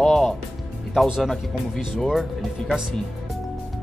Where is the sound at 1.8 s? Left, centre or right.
Centre.